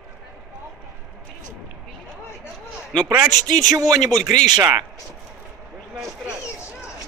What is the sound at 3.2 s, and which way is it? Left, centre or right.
Speech, right.